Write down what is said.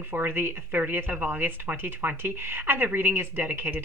For the 30th of August 2020, and the reading is dedicated.